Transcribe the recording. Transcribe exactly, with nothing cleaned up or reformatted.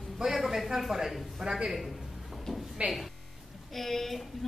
Voy a comenzar por allí, por aquel equipo. Venga. Eh,